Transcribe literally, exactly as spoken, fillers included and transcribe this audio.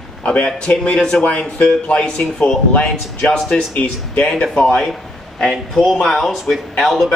About ten metres away in third placing for Lance Justice is Dandify, and Paul Miles with Aldebaran.